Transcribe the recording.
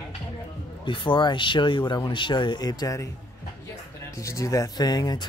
Before I show you what I want to show you, Ape Daddy, did you do that thing I